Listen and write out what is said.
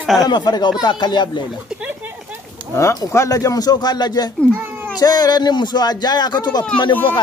Ala ma far'i kan, o bɛ taa kaliya bila i la. U k'a lajɛ, musow k'a lajɛ. Cɛ yɛrɛ ni muso, a diya y'a ka to ka kuma ni fɔ ka.